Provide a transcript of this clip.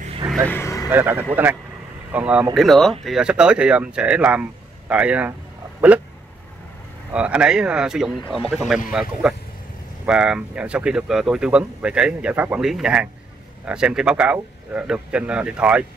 Đây là tại thành phố Tân An. Còn một điểm nữa thì sắp tới thì sẽ làm tại Bến Lức. Anh ấy sử dụng một cái phần mềm cũ rồi, và sau khi được tôi tư vấn về cái giải pháp quản lý nhà hàng, xem cái báo cáo được trên điện thoại.